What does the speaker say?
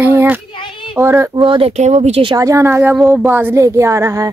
हैं और वो देखें, वो पीछे शाहजहां आ गया, वो बाज लेके आ रहा है।